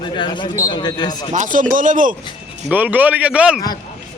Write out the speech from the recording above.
মাসুম গোল হইব। গোল গোল ইকে গোল।